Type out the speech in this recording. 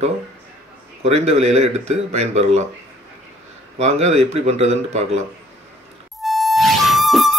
குறைந்த விலையில் எடுத்து பயன்பெறலாம். வாங்க, அதை எப்படி பண்ணுறதுன்னு பார்க்கலாம்.